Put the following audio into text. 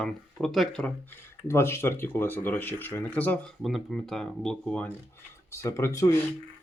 Протектора. 24 колеса, до речі, якщо я не казав, бо не пам'ятаю блокування. Все працює.